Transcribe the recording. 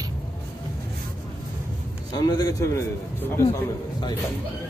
সামনে থেকে ছবি নিয়ে দেবে, ছবিটা সামনে সাইড।